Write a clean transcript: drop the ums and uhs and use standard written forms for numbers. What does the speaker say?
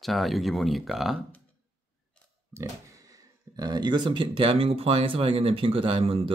자, 여기 보니까 네. 이것은 대한민국 포항에서 발견된 핑크 다이아몬드.